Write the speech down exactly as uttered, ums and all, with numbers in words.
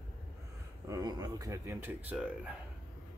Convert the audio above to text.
Uh, am I looking at the intake side?